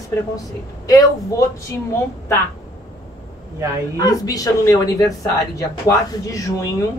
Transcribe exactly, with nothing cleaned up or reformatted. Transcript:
Preconceito. Eu vou te montar. E aí? As bichas no meu aniversário, dia quatro de junho.